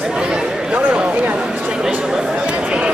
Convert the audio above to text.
No, hang on.